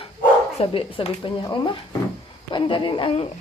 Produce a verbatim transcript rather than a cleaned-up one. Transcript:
Sabi, sabi pa niya, "Oma, panda rin ang"